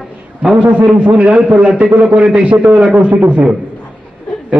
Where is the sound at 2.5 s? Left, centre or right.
Right.